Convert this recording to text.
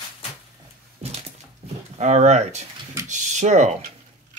All right, so.